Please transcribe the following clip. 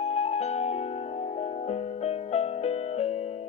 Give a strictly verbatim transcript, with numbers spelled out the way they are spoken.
(no speech)